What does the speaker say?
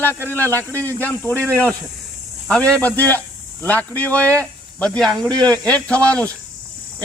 કરેલા લાકડીની જેમ તોડી રહ્યો છે. હવે એ બધી લાકડીઓએ, બધી આંગળીઓએ એક થવાનું છે.